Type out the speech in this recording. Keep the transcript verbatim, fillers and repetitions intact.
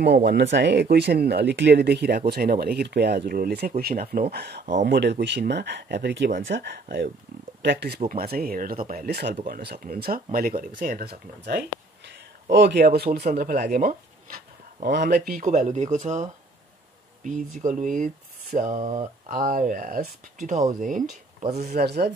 म भन्न चाहेँ, क्वेसन अलिक क्लियरली देखिरहेको छैन भने कृपया हजुरहरूले चाहिँ क्वेसन आफ्नो मोडल क्वेसनमा या फेरि के भन्छ प्र्याक्टिस बुकमा चाहिँ हेरेर तपाईँहरूले सल्भ गर्न सक्नुहुन्छ। मैले गरेको चाहिँ हेर्न सक्नुहुन्छ है। ओके, अब सोल्युसनतर्फ लागेँ म। हामीलाई पीको भ्यालु दिएको छ, P is equal with R S fifty thousand, पचास हजार छ।